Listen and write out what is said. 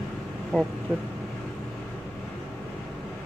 6.